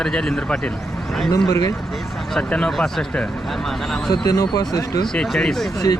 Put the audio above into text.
Jalinder Patil. Number काय? 9765. 9765. 46.